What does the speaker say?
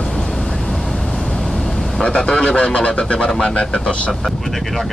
Noita tuulivoimaloita te varmaan näette tossa. Kuitenkin.